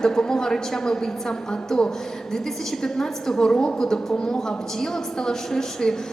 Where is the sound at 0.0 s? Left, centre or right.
Left.